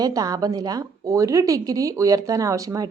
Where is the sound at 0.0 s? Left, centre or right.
Centre.